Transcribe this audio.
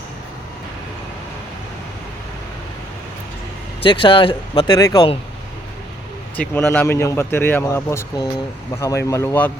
Check sa battery kong. Check muna namin yung baterya mga boss kung baka may maluwag.